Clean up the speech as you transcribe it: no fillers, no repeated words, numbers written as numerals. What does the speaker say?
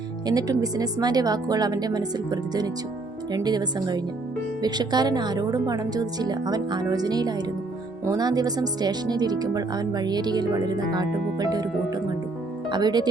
എന്നിട്ടും ബിസിനസ്മാന്റെ വാക്കുകൾ അവന്റെ മനസ്സിൽ പ്രതിധ്വനിച്ചു. 2 ദിവസം കഴിഞ്ഞ് ഭിക്ഷക്കാരൻ ആരോടും പണം ചോദിച്ചില്ല. അവൻ ആലോചനയിലായിരുന്നു. മൂന്നാം ദിവസം സ്റ്റേഷനിലിരിക്കുമ്പോൾ അവൻ വഴിയരികിൽ വളരുന്ന കാട്ടുപൂക്കളുടെ ഒരു കൂട്ടം കണ്ടു. അവയുടെ